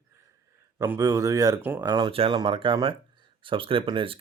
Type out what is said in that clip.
ரொம்பவே உதவியாக இருக்கும். அதனால் நம்ம சேனலை மறக்காமல் சப்ஸ்கிரைப் பண்ணி வச்சு.